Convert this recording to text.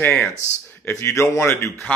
Chance, if you don't want to do